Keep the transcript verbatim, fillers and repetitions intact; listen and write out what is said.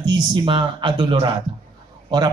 Santissima Addolorata. Ora.